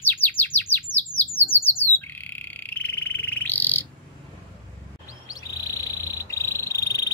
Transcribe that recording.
(no speech)